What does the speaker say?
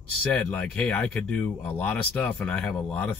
said, like, hey, I could do a lot of stuff and I have a lot of